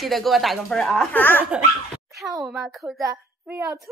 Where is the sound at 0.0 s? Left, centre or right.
Centre.